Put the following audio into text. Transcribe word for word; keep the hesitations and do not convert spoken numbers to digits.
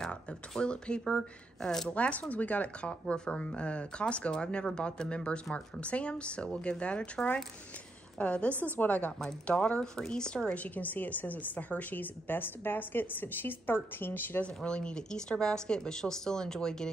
Out of toilet paper. Uh, the last ones we got at Co were from uh, Costco. I've never bought the Members Mark from Sam's, so we'll give that a try. Uh, this is what I got my daughter for Easter. As you can see, it says it's the Hershey's Best Basket. Since she's thirteen, she doesn't really need an Easter basket, but she'll still enjoy getting